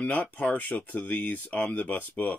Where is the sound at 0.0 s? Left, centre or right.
Left.